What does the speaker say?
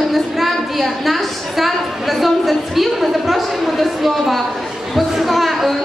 Насправді наш сад разом зацвів. Ми запрошуємо до слова посла.